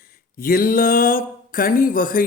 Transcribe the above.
எல்லா கனி வகை.